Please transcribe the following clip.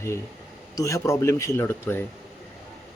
तो ह्या प्रॉब्लेमशी लढतो आहे.